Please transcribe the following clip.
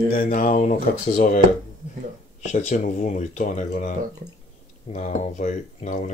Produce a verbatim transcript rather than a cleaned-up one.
Ne na ono, kako se zove, Da. šećernu vunu i to, nego na, Tako. na, ovaj, na ovu.